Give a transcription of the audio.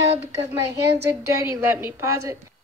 Because my hands are dirty, let me pause it.